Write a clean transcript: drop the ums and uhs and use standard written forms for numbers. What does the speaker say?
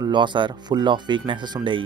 Loser, full of weaknesses ఉండేవి.